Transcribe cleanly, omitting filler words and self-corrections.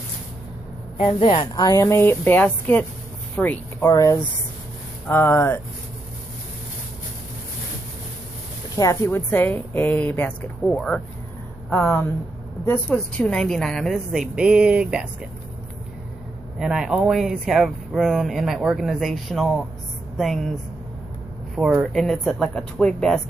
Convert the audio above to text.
And then I am a basket freak, or as Kathy would say, a basket whore. This was $2.99. I mean, this is a big basket. And I always have room in my organizational things for, and it's like a twig basket.